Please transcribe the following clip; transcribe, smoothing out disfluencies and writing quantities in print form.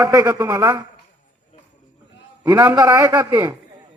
वाटतंय का तुम्हाला? इनामदार आहे का ते?